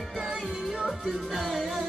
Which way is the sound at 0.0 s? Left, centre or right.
Centre.